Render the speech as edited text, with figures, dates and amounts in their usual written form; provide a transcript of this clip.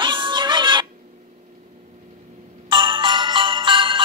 (no speech)